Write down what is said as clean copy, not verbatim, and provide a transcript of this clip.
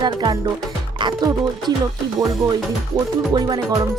কাণ্ড। এত রোদ ছিল কি বলবো, ওই দিন প্রচুর পরিমাণে গরম।